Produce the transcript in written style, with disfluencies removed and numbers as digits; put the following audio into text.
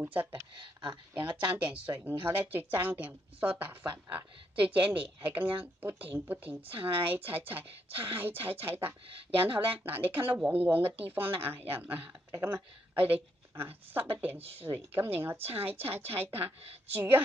質的啊，然後沾點水，然後呢再沾點蘇打粉啊，在這裏係咁樣不停不停搓搓搓搓搓搓它，然後呢，嗱，你看到黃黃嘅地方呢啊，又啊咁啊，我哋啊濕一點水，咁然後搓搓搓它，主要。